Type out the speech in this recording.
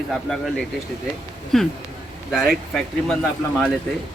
आपल्याकडे लेटेस्ट येते. डायरेक्ट फॅक्टरीमधनं आपला माल येते.